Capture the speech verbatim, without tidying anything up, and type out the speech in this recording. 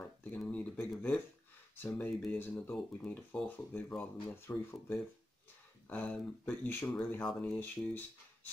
They're gonna need a bigger viv, so maybe as an adult we'd need a four foot viv rather than a three foot viv. Um, but you shouldn't really have any issues.